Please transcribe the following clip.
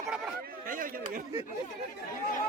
கையை வைக்காதீங்க.